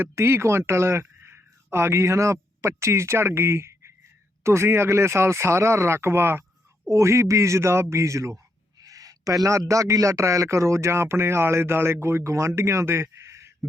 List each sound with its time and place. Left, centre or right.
0.0 s speech: right
6.8 s a man's voice: right
8.8 s a man's voice: right